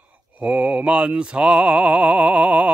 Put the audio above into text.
험한 산.